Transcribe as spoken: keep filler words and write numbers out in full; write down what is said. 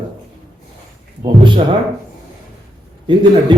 ಬಹುಶಃ ಇಂದಿನ.